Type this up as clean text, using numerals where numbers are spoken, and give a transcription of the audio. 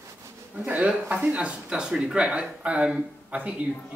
Okay, I think that's really great. I think you.